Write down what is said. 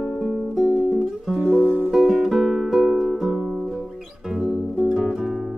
(no speech)